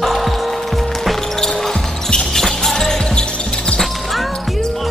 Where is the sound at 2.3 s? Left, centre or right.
Centre.